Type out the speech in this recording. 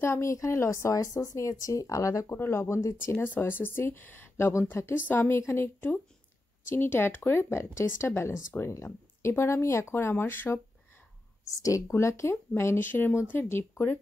তো আমি এখানে সয়া সস নিয়েছি, আলাদা কোনো লবণ দিচ্ছি না, সয়া সসই লবণ থাকে। সো আমি এখানে একটু চিনিটা অ্যাড করে টেস্টটা ব্যালেন্স করে নিলাম। এবার আমি এখন আমার সব স্টেকগুলাকে ম্যারিনেশনের মধ্যে ডিপ করে।